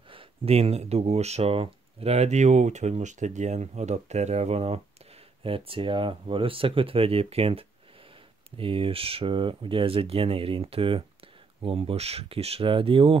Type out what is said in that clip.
DIN dugós a rádió, úgyhogy most egy ilyen adapterrel van a RCA-val összekötve egyébként, és ugye ez egy ilyen érintő gombos kis rádió.